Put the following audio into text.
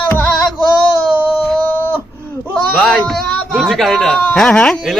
গো। ভাই, বুঝছি কাহিনীটা। হ্যাঁ হ্যাঁ।